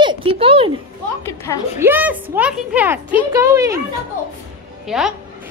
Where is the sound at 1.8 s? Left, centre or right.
Centre.